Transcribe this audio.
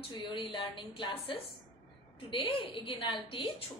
To your e-learning classes. Today again I'll teach